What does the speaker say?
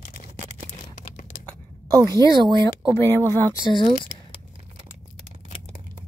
Oh, here's a way to open it without scissors.